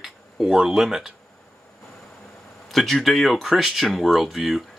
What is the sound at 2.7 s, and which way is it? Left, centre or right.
Speech, centre.